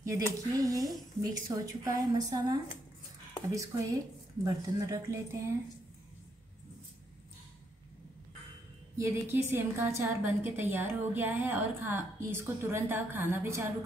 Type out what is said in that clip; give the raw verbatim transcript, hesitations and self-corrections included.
ये देखिए ये मिक्स हो चुका है मसाला। अब इसको एक बर्तन में रख लेते हैं। ये देखिए सेम का अचार बन के तैयार हो गया है और खा इसको तुरंत आप खाना भी चालू।